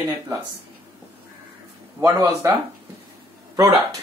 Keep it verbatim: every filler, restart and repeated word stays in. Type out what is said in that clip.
Na plus. What was the product?